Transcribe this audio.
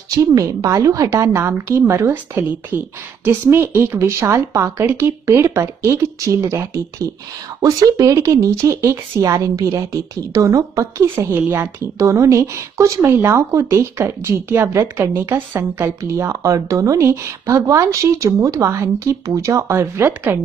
पश्चिम में बालूहटा नाम की मरुस्थली थी, जिसमें एक विशाल पाकड़ के पेड़ पर एक चील रहती थी। उसी पेड़ के नीचे एक सियारिन भी रहती थी। दोनों पक्की सहेलियां थीं। दोनों ने कुछ महिलाओं को देखकर जीतिया व्रत करने का संकल्प लिया और दोनों ने भगवान श्री जीमूतवाहन की पूजा और व्रत करने।